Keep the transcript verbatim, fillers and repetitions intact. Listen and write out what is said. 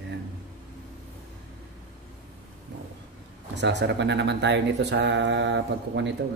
Ayan. Masasarapan na naman tayo nito sa pagkukuha nito.